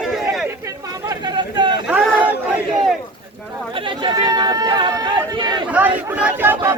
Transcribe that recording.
शक्तीपीठ महामार्ग रद्द. अरे, जमीन आमच्या हक्काची. नाही कुणाच्या.